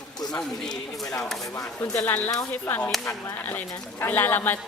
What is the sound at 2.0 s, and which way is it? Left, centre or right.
Speech, left.